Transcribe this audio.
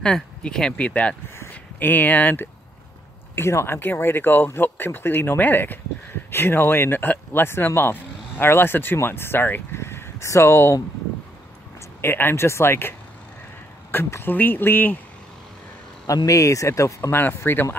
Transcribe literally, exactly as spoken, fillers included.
Huh, you can't beat that. And, you know, I'm getting ready to go no, completely nomadic, you know, in uh, less than a month, or less than two months, sorry. So I'm just like completely amazed at the amount of freedom.